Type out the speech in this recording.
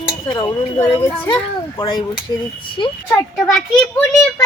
উনুন ধরে গেছে, কড়াই বসিয়ে দিচ্ছি। ছোট্ট পাখি।